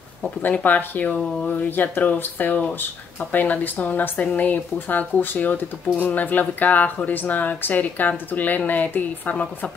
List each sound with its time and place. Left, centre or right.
0.7 s speech: left